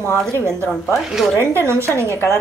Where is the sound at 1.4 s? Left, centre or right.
Right.